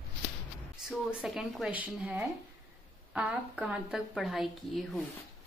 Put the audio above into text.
So second question है, आप कहाँ तक पढ़ाई किए हो?